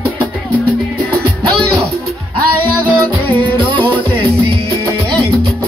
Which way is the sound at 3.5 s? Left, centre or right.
Right.